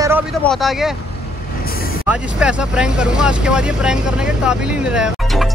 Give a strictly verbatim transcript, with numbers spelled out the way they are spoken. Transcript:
अभी तो बहुत आगे। आज इस पे ऐसा प्रैंक करूंगा, आज के बाद ये प्रैंक करने के काबिल ही नहीं रहेगा।